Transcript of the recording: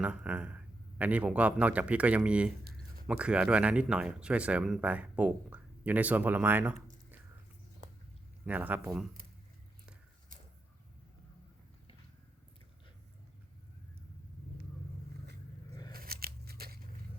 เนาะ อันนี้ผมก็นอกจากพริกก็ยังมี มะเขือด้วยนะนิดหน่อยช่วยเสริมไปปลูกอยู่ในสวนผลไม้เนาะ เนี่ยแหละครับผม